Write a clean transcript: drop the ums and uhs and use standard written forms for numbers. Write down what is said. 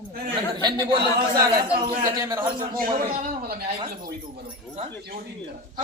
नंतर ह्यांनी बोललं की सांगायचं तुमचा कॅमेरा हर्षल मोबाईल. शेवट आला ना मला, मी ऐकलं भाऊ इथं बरोबर. शेवट करा.